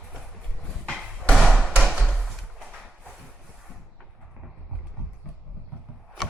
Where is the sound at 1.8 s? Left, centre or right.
Centre.